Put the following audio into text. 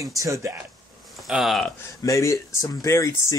To that. Maybe some buried